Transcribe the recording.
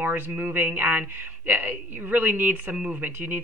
Mars moving, and you really need some movement. You need